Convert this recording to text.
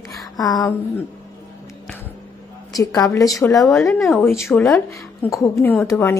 যে কাবলে ছোলা বলে না, ওই ছোলার ঘুগনি মতো বানিয়ে।